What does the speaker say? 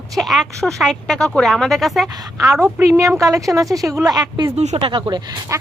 হচ্ছে 160 টাকা করে। আমাদের কাছে আরও প্রিমিয়াম কালেকশন আছে, সেগুলো এক পিস 200 টাকা করে।